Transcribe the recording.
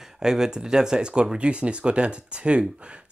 Over to the Devastator squad, reducing his squad down to 2.